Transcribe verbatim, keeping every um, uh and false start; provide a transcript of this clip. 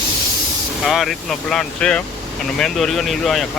આ રીતનો પ્લાન્ટ છે અને મેંદો રહ્યો ની જો અહીંયા.